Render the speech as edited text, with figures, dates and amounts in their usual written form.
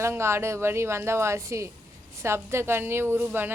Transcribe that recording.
ஆலங்காடு வழி வந்தவாசி சப்தகன்னி உருபன.